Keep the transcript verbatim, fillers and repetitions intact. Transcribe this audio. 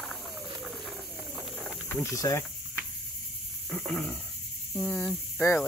Wouldn't you say? Mm, barely.